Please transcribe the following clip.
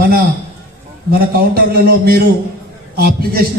మన కౌంటర్లలో మీరు ఆ అప్లికేషన్.